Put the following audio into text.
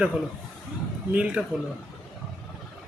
খোলো, নীলটা খোলো।